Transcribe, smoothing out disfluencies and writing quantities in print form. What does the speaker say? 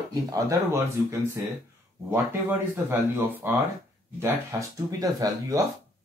In other words, you can say whatever is the value of R, that has to be the value of